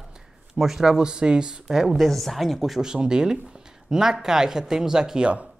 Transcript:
Mostrar a vocês o design, a construção dele. Na caixa temos aqui, ó,